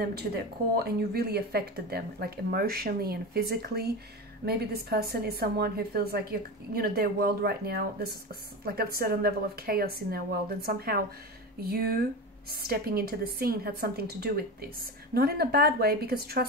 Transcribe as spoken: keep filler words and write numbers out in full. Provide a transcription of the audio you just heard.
Them to their core, and you really affected them, like emotionally and physically. Maybe this person is someone who feels like you're, you know, their world right now, there's like a certain level of chaos in their world, and somehow you stepping into the scene had something to do with this. Not in a bad way, because trust